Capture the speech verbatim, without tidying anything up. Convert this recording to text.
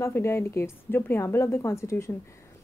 Of India indicates, जो preamble of the constitution.